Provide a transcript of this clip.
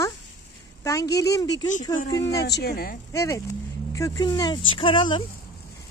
Ben geleyim bir gün kökünle Çıkar onlar çıkar. gene. Evet. Kökünle çıkaralım.